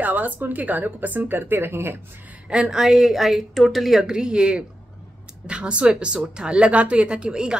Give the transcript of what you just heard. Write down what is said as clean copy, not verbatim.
आवाज़ को, उनके गानों को पसंद करते रहे हैं। And I totally agree, ये धांसू एपिसोड था। लगा तो ये था कि वही।